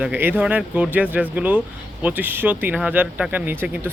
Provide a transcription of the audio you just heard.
এই ধরনের গর্জিয়াস ড্রেসগুলো 2500-3000 টাকার নিচে কিন্তু।